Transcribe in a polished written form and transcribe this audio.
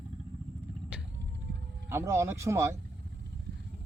আমরা অনেক সময়।